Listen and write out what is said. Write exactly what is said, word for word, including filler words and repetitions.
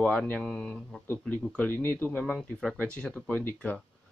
Bawaan yang waktu beli Google ini itu memang di frekuensi satu koma tiga.